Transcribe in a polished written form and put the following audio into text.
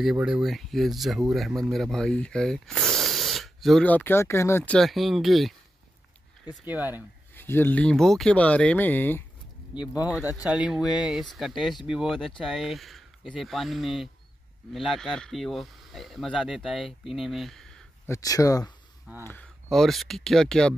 आगे बढ़े हुए। ये ज़हूर अहमद मेरा भाई है। ज़हूर, आप क्या कहना चाहेंगे? किसके बारे में? ये नींबू के बारे में। ये बहुत अच्छा नींबू है, इसका टेस्ट भी बहुत अच्छा है। इसे पानी में मिलाकर पियो, मज़ा देता है पीने में। अच्छा। हाँ। और इसकी क्या क्या?